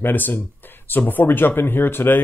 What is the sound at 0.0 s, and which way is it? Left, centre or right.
Speech, left.